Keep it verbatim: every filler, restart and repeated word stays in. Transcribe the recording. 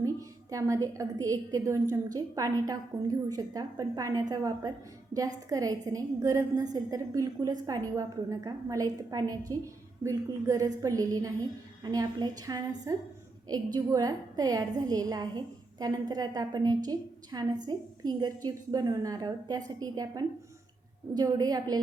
त्यामध्ये अगदी एक ते दोन चमचे पाणी टाकून घेऊ शकता, पण पाण्याचा वापर जास्त करायचा नाही. गरज नसेल तर बिलकुलच पाणी वापरू नका. मला इथं पाण्याची बिलकुल गरज पडलेली नाही आणि आपल्या छान असं एकजीव गोळा तयार झालेला आहे. त्यानंतर आता आपण याचे छान असे फिंगर चिप्स बनवणार आहोत. त्यासाठी इथे आपण जेवढे आपल्याला.